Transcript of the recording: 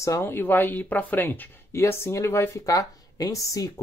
E vai ir para frente. E assim ele vai ficar em ciclo.